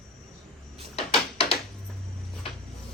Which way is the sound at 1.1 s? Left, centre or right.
Left.